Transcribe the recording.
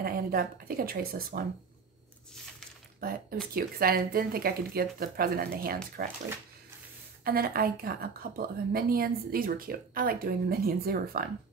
And I ended up, I think I traced this one, but it was cute because I didn't think I could get the present in the hands correctly. And then I got a couple of Minions. These were cute. I like doing the Minions. They were fun.